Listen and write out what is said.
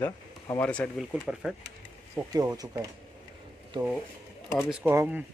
हमारा सेट बिल्कुल perfect okay हो चुका है। तो अब इसको हम